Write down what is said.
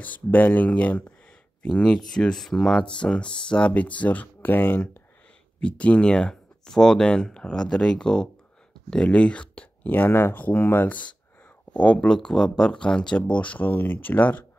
Bellingham, Vinicius, Madsen, Sabitzer, Kane, Vitinha, Foden, Rodrigo, De Ligt, yana Hummels, Oblak va bir qancha boshqa o'yinchilar.